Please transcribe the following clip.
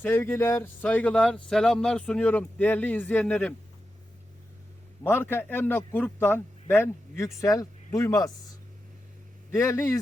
Sevgiler, saygılar, selamlar sunuyorum değerli izleyenlerim. Marka Emlak Grup'tan ben Yüksel Duymaz. Değerli